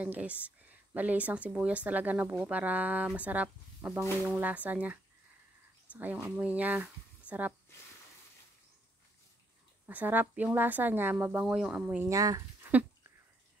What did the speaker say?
Yan guys. Bali isang sibuyas talaga na buo para masarap, mabango yung lasa niya. Saka yung amoy niya, masarap. Masarap yung lasa niya, mabango yung amoy niya.